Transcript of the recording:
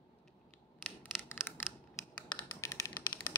(no speech)